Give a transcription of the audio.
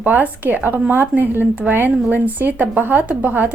Ковбаски, ароматний глінтвейн, млинці та багато-багато.